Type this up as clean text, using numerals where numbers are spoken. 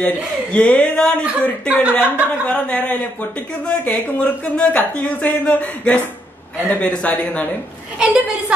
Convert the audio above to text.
ഏതാണ് ഈ കുരുട്ടുകൾ? രണ്ടെണ്ണം കുറെ നേരമായില്ലേ പൊട്ടിക്കുന്നു, കേക്ക് മുറുക്കുന്നു, കത്തി യൂസ് ചെയ്യുന്നു. ഗൈസ്, എന്റെ പേര് സാലിഹ് എന്നാണ്. എന്റെ പേര്.